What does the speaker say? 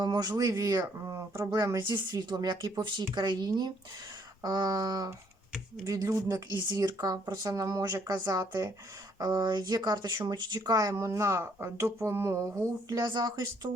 Можливі проблеми зі світлом, як і по всій країні. Відлюдник і зірка про це нам може казати. Є карта, що ми чекаємо на допомогу для захисту.